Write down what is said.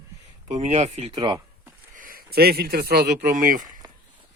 Поміняв фільтра. Цей фільтр сразу промив.